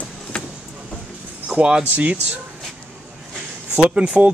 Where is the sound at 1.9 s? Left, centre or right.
Right.